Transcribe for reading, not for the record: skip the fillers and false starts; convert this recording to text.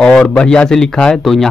और बढ़िया से लिखा है। तो यहाँ।